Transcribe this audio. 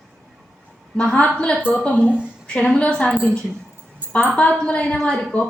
మహాత్ముల కోపము క్షణములో శాంతించును. పాపాత్ములైన వారి కోపము.